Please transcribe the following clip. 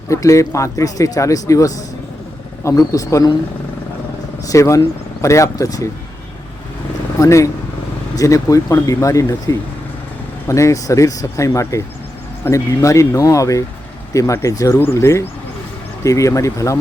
એટલે 35થી 40 દિવસ અમૃત પુષ્પનું સેવન પર્યાપ્ત છે. અને જેને કોઈ પણ બીમારી નથી અને શરીર સફાઈ માટે અને બીમારી ન આવે તે માટે જરૂર લે તેવી અમારી ભલામણ.